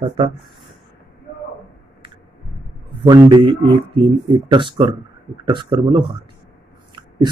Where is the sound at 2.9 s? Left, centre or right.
Centre.